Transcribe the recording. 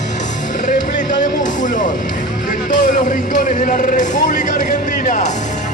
Repleta de músculos de todos los rincones de la República Argentina.